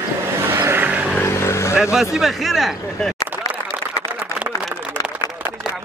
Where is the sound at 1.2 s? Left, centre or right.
Left.